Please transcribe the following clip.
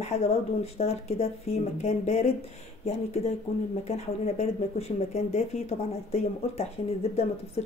حاجة برضو نشتغل كده في مكان بارد، يعني كده يكون المكان حوالينا بارد، ما يكونش المكان دافي طبعا زي ما قلت عشان الزبدة ما تفصلش.